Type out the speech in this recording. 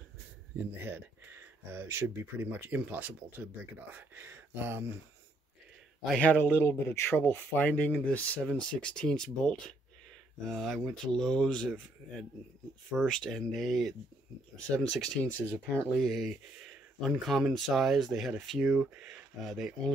in the head. It should be pretty much impossible to break it off. I had a little bit of trouble finding this 7/16 bolt. I went to Lowe's at first, and they 7/16 is apparently a uncommon size. They had a few. They only